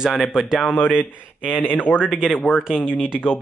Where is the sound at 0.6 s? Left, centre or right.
Left.